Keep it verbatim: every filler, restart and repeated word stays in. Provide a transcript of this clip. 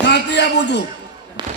ખાતરી આપું છું.